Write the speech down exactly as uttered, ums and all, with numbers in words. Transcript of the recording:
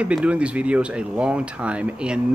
I've been doing these videos a long time, and